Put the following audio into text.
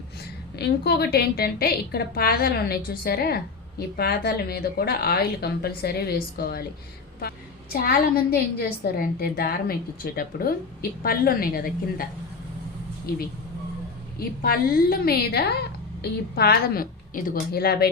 ఇంకొకటి ఏంటంటే ఇక్కడ పాదాలు ఉన్నాయి చూసారా, ఈ పాదాల మీద కూడా ఆయిల్ కంపల్సరీ వేసుకోవాలి. చాలామంది ఏం చేస్తారంటే దారం ఎక్కించేటప్పుడు ఈ పళ్ళు ఉన్నాయి కదా కింద, ఇవి ఈ పళ్ళు మీద ఈ పాదము ఇదిగో ఇలా.